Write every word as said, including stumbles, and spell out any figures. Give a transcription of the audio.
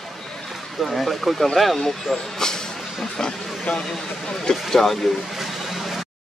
ខ្លាចខូចកាមេរ៉ាមុខចោល ចោលយូរ។